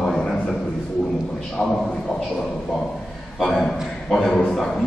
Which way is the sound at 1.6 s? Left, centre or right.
Left.